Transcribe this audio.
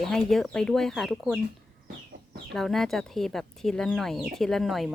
ให้เยอะไปด้วยค่ะทุกคน เราน่าจะเทแบบทีละหน่อยทีละหน่อย